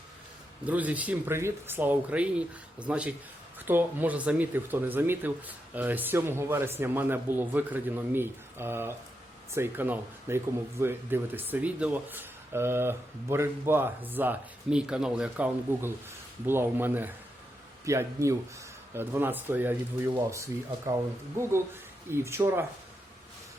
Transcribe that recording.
Друзі, всім привіт! Слава Україні! Значить, хто може замітив, хто не замітив, 7 вересня в мене було викрадено мій цей канал, на якому ви дивитесь це відео. Боротьба за мій канал і аккаунт Google була у мене 5 днів. 12-го я відвоював свій аккаунт Google. І вчора.